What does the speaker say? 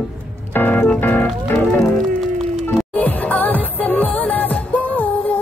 어느새 무너져.